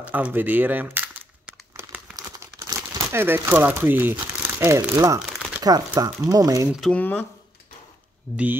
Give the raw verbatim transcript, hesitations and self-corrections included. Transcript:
A vedere. Ed eccola qui, è la carta Momentum di